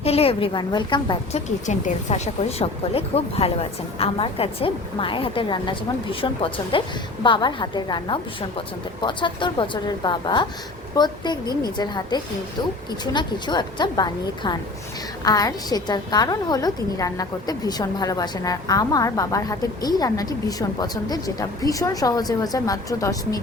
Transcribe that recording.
Hello everyone, welcome back to Kitchen Tales. আশা করি সকলে খুব ভালো আছেন। আমার কাছে মায়ের হাতের রান্না যেমন ভীষণ পছন্দের, বাবার হাতের রান্নাও ভীষণ পছন্দের। 75 বছরের বাবা প্রত্যেক দিন নিজের হাতে কিন্তু কিছু না কিছু একটা বানিয়ে খান, আর সেটার কারণ হলো তিনি রান্না করতে ভীষণ ভালোবাসেন। আর আমার বাবার হাতের এই রান্নাটি ভীষণ পছন্দের, যেটা ভীষণ সহজে হয়ে যায়, মাত্র 10 মিনিট।